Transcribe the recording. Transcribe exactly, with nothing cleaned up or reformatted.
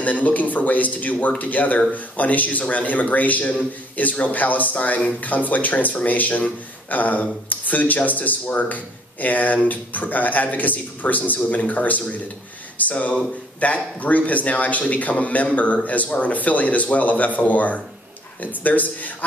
And then looking for ways to do work together on issues around immigration, Israel-Palestine, conflict transformation, uh, food justice work, and uh, advocacy for persons who have been incarcerated. So that group has now actually become a member as well, or an affiliate as well of F O R. It's, there's,